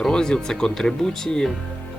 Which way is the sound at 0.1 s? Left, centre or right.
Centre.